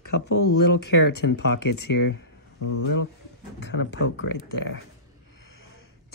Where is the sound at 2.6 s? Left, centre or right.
Left.